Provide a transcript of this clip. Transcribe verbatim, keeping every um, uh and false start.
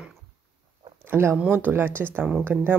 La modul acesta mă gândeam.